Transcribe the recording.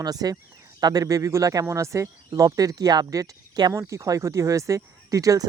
আছে, তাদের বেবিগুলা কেমন আছে, লফটের কি আপডেট, কেমন কি ক্ষয়ক্ষতি হয়েছে, ডিটেলস।